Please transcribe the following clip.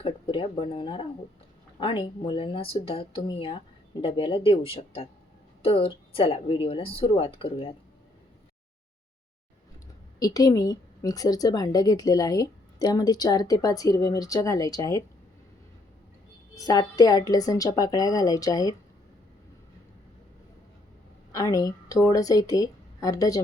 पुऱ्या बनवणार आहोत आणि मुलांनासुद्धा तुम्ही या डब्याला देऊ शकता. तर चला व्हिडिओला सुरुवात करूयात. इथे मी मिक्सरचं भांडं घेतलेलं आहे, त्यामध्ये 4 ते 5 हिरव्या मिरच्या घालायच्या आहेत, 7 ते 8 लसणच्या पाकळ्या घालायच्या आहेत आणि थोडंसं इथे अर्धा चमचा.